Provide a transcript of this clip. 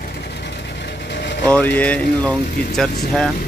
और ये इन लोगों की चर्च है।